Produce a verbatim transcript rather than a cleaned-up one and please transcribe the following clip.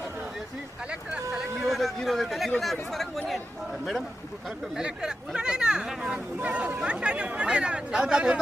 చేసి కలెక్టర్ ఈ రోజు ఈ రోజు అయితే ఈ రోజు కలెక్టర్ ఆఫీస్ వరకు పోనీయండి. మేడం, ఇప్పుడు కలెక్టర్ లేరు. కలెక్టర్ ఉన్నాడైనా మాట్లాడి ఉన్నాడైనా. కాదు, కాదు.